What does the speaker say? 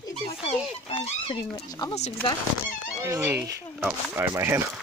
It's a stick. Pretty much, almost exactly like that. Hey. Oh, sorry, my hand.